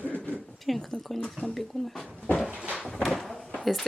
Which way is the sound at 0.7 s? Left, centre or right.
Centre.